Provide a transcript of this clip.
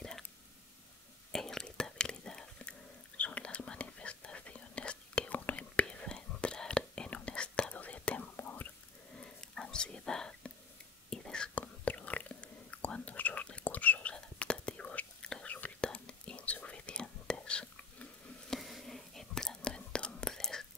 Ira e irritabilidad son las manifestaciones de que uno empieza a entrar en un estado de temor, ansiedad y descontrol cuando sus recursos adaptativos resultan insuficientes, entrando entonces.